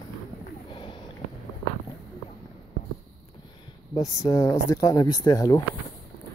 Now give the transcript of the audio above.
بس أصدقائنا بيستاهلوا.